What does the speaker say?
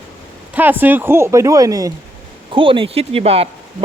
ถ้าซื้อคุไปด้วยนี่ คุนี่คิดกี่บาท